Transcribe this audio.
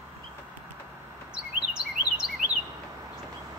(no speech)